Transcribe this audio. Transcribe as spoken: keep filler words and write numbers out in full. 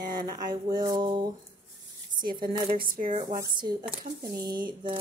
And I will see if another spirit wants to accompany the